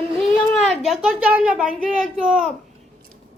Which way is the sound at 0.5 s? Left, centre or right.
Centre.